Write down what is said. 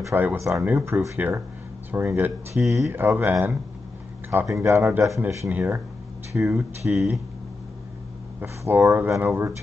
Try it with our new proof here. So we're going to get t of n, copying down our definition here, 2t, the floor of n over 2.